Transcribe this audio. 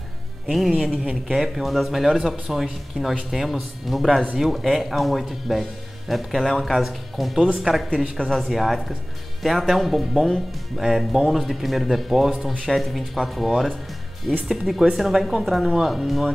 Em linha de handicap, uma das melhores opções que nós temos no Brasil é a 188bet, né? Porque ela é uma casa que, com todas as características asiáticas, tem até um bom bônus de primeiro depósito, um chat 24 horas. Esse tipo de coisa você não vai encontrar numa